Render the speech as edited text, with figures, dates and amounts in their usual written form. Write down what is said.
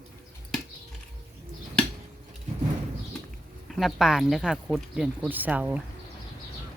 น้าปานเด้อค่ะขุดเดือนขุดเสา